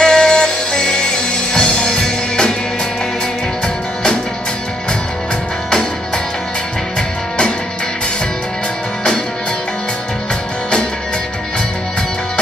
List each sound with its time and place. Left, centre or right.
0.0 s music: centre
3.6 s music: centre